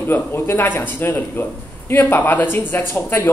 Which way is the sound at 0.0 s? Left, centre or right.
Left.